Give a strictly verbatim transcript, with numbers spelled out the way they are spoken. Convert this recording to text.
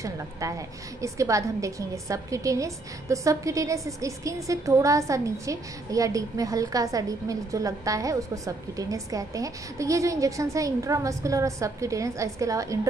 लगता है। इसके बाद हम देखेंगे सबक्यूटेनियस। तो सबक्यूटेनियस स्किन से थोड़ा सा नीचे या डीप में, हल्का सा डीप में जो लगता है उसको सबक्यूटेनियस कहते हैं। तो ये जो इंजेक्शन है इंट्रामस्कुलर और सबक्यूटेनियस, इसके अलावा इंट्रा।